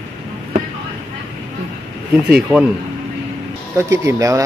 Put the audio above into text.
กิน4 คน ก็กินอิ่มแล้วนะ